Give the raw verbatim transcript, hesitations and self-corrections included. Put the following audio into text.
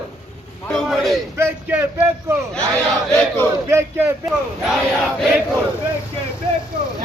ಬೇಕೇ ಬೇಕು, ಬೇಕೇ ಬೇಕು, ಬೇಕೇ ಬೇಕು.